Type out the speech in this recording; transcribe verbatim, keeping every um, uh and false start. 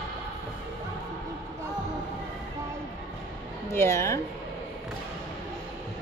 Yeah.